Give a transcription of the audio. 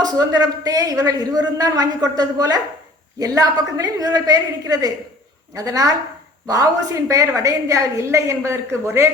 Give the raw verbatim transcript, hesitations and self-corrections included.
சுதந்திரத்தையே இவர்கள் இருவரும் தான் வாங்கி கொடுத்தது போல எல்லா பக்கங்களிலும் இவர்கள் பெயர் இருக்கிறது. அதனால் வ உ சியின் பெயர் வட இந்தியாவில் இல்லை என்பதற்கு ஒரே.